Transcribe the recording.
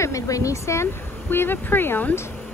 At Midway Nissan, we have a pre-owned